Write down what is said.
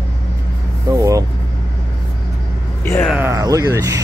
Oh well. Yeah, look at this.